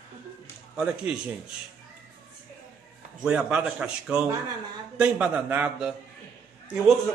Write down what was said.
Olha aqui, gente. Goiabada cascão. Bananada. Tem bananada. Em outros.